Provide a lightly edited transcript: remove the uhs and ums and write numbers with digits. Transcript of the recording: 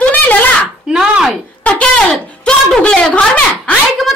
तू नहीं लेला? नहीं। त के लेलक? चोर ढुकले घर में। आइ के।